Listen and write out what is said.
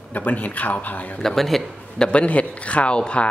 Double Het Clown Pied ครับ Double Het Clown Pied.